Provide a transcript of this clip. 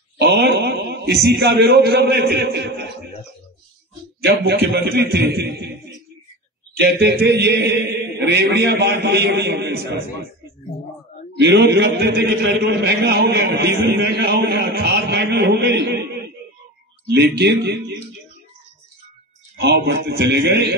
और इसी का विरोध कर रहे थे। जब मुख्यमंत्री थे, कहते थे ये रेवड़ियां बांट रही है कांग्रेस पार्टी। विरोध करते थे कि पेट्रोल महंगा हो गया, डीजल महंगा हो गया, खाद महंगा हो गई, लेकिन भाव बढ़ते चले गए।